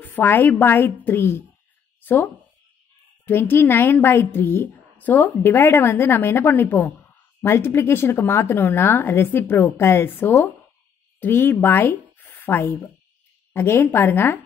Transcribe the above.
5 by 3. So 29 by 3. So டிவைடை வந்து நம்ம என்ன பண்ணிப்போம்? மல்டிப்ளிகேஷனுக்கு மாற்றணும்னா reciprocal. So 3 by 5. Again பாருங்கள்.